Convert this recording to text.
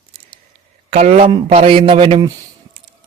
കള്ളം പറയുന്നവനും.